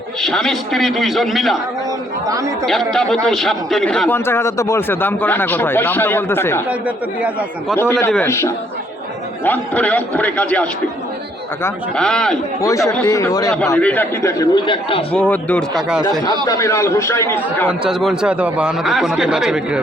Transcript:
স্বামী স্ত্রী দুইজন মিলা একটা বোতল 7 দিন খান। 50,000 তো বলছে, দাম করে না কোথায়? দাম তো বলতেছে। কত হলে দিবেন? অক্ষরে অক্ষরে কাজে আসবে। কাকা? ভাই। 65, ওরে বাপরে। এটা কি দেখেন, ওই যে একটা আছে। বহুত দূর কাকা আছে। সাদ্দামের আল হুসাইন। 50 বলছে, হয়তো 52 53 বেচা বিক্রি হবে।